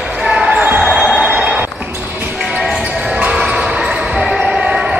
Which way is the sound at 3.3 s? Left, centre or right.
Centre.